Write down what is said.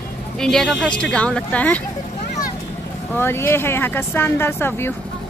India का first गांव लगता है। और ये है यहाँ का शानदार सा व्यू।